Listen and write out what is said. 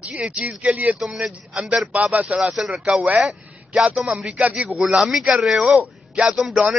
चीज के लिए तुमने अंदर पाबा सलासल रखा हुआ है? क्या तुम अमेरिका की गुलामी कर रहे हो? क्या तुम डोनाल्ड